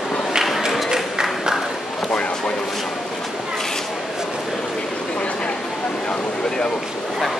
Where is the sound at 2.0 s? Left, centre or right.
Left.